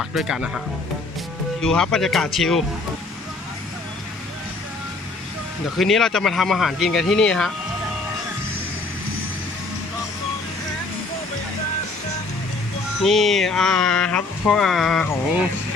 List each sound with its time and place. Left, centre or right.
0.0 s speech: centre
1.6 s speech: centre
5.7 s speech: centre
13.0 s speech: centre